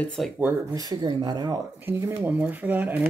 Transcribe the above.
It's like we're figuring that out. Can you give me one more for that?